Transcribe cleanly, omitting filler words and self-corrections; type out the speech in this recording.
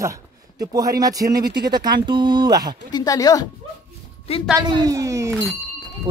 त्यो पोखरीमा छिर्ने बित्तिकै त कान्टु भए। तिन ताली हो, तिन ताली।